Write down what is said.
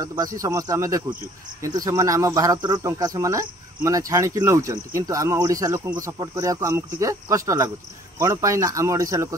ଭାରତବାସୀ ସମସ୍ତେ ଆମେ ଦେଖୁଛୁ, କିନ୍ତୁ ସେମାନେ ଆମ ଭାରତର ଟଙ୍କା ସେମାନେ ମାନେ ଛାଣିକି ନେଉଛନ୍ତି। କିନ୍ତୁ ଆମ ଓଡ଼ିଶା ଲୋକଙ୍କୁ ସପୋର୍ଟ କରିବାକୁ ଆମକୁ ଟିକେ କଷ୍ଟ ଲାଗୁଛି। କ'ଣ ପାଇଁ ନା ଆମ ଓଡ଼ିଶା ଲୋକ।